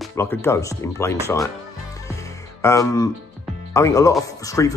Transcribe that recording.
like a ghost in plain sight. I think a lot of street